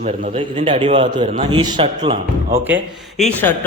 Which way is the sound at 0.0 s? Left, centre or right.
Right.